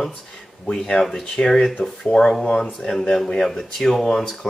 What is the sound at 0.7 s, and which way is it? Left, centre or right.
Speech, centre.